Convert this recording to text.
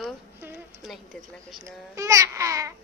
नहीं देतना कृष्णा। ना।